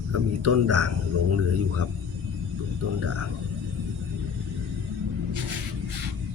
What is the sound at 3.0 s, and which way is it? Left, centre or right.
Speech, right.